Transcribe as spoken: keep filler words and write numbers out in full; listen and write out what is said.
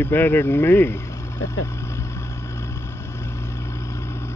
Better than me.